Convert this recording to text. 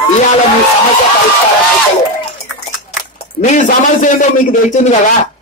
ఇవాళ మీ సమస్య పరిష్కారం అవుతలేదు. మీ సమస్య ఏంటో మీకు తెలిసింది కదా.